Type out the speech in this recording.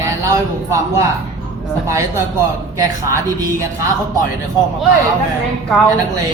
เล่าให้ผมฟังว่า สมัยตอนก่อนแกขาดีๆแกท้าเขาต่อยในข้อกมะพร้าว เฮ้ยนักเลงเก่า แกนักเล